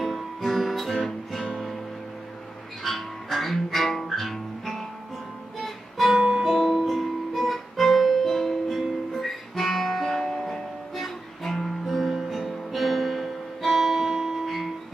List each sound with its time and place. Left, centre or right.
0.0 s guitar: centre
2.8 s music: centre
6.1 s music: centre
6.4 s music: centre
11.8 s music: centre